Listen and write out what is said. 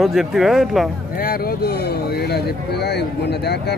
రోజు చెప్తివా ఎట్లా? రోజు ఈడ చెప్పిగా మొన్న దాకా.